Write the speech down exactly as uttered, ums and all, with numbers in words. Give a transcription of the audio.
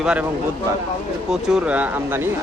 রবিবার এবং বুধবার প্রচুর আহ, আমদানি।